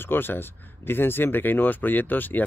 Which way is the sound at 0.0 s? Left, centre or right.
Left.